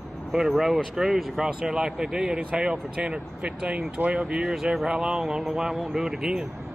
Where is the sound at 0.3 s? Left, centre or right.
Centre.